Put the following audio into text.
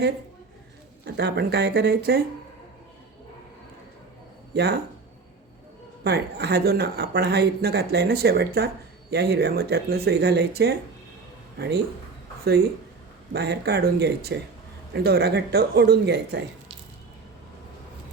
आता आपण काय करायचं आहे, या हा जो ना आपण हा इथनं घातला आहे ना शेवटचा, या हिरव्या मोत्यातनं सुई घालायची आहे आणि सुई बाहेर काढून घ्यायची आहे आणि दोरा घट्ट ओढून घ्यायचा आहे.